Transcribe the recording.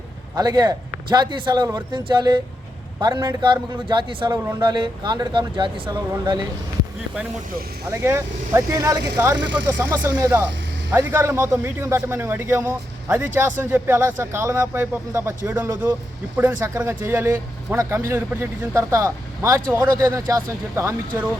అలాగే జాతీయ సెలవులు వర్తించాలి. పర్మనెంట్ కార్మికులకు జాతీయ సెలవులు ఉండాలి, కాంట్రాక్ట్ కార్మికులకు జాతీయ సెలవులు ఉండాలి. ఈ పనిముట్లు. అలాగే ప్రతి నెలకి కార్మికులతో సమస్యల మీద అధికారులు మాతో మీటింగ్ పెట్టమని మేము అడిగాము. అది చేస్తామని చెప్పి అలా కాలం అయిపోతుంది తప్ప చేయడం లేదు. ఇప్పుడైనా సక్రమంగా చేయాలి. మన కమిషన్ రిప్రజెంట్ ఇచ్చిన తర్వాత మార్చి 1వ తేదీన చేస్తామని చెప్పి హామీ ఇచ్చారు.